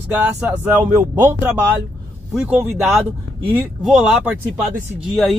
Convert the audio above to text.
Graças ao meu bom trabalho, fui convidado e vou lá participar desse dia aí.